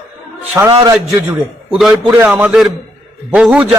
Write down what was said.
সারা রাজ্য জুড়ে উদয়পুরে আমাদের বহু।